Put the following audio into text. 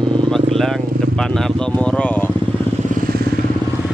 Magelang depan Artomoro.